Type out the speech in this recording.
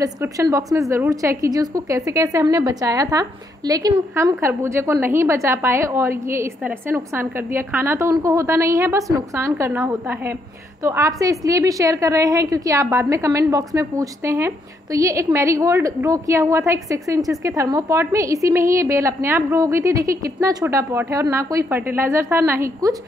Description box में ज़रूर check कीजिए उसको कैसे कैसे हमने बचाया था, लेकिन हम खरबूजे को नहीं बचा पाए और ये इस तरह से नुकसान कर दिया। खाना तो उनको होता नहीं है, बस नुकसान करना होता है। तो आपसे इसलिए भी शेयर कर रहे हैं क्योंकि आप बाद में कमेंट बॉक्स में पूछते हैं। तो ये एक मैरीगोल्ड ग्रो किया हुआ था एक 6 इंचेस के थर्मोपॉट में, इसी में ही ये बेल अपने आप ग्रो हो गई थी। देखिए कितना छोटा पॉट है और ना कोई फर्टिलाइज़र था ना ही कुछ।